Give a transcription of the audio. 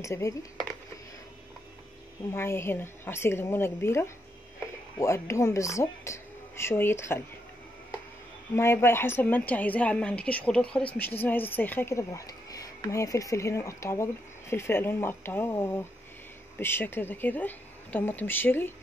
زبادي، ومعايا هنا عصير ليمونه كبيرة وقدهم بالظبط شوية خل. معايا بقى حسب ما انت عايزاها، ما عندكيش خضار خالص مش لازم عايزه تسيخيها كده براحتك. معايا فلفل هنا مقطعاه برضه، فلفل ألوان مقطعاه بالشكل ده كده، طماطم شيري.